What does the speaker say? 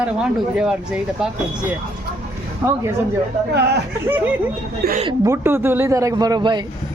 તારે વાંઢું જ રહેવાનું છે, એ તો પાકું જ છે. ઓકે સંજય, બુટ્ટું તું લીધા રાખ મારો ભાઈ.